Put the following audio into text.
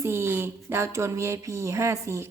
4 ดาวโจร VIP 5 4